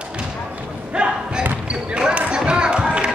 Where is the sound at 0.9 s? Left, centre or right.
Centre.